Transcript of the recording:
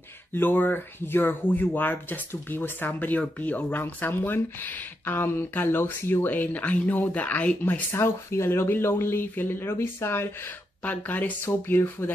Lower your who you are just to be with somebody or be around someone. God loves you, and I know that I myself feel a little bit lonely, feel a little bit sad, but God is so beautiful that